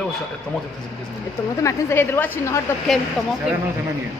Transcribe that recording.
الطماطم تنزل بإذن الله. الطماطم هتنزل هي دلوقتي النهارده بكام الطماطم؟ سعرها 108.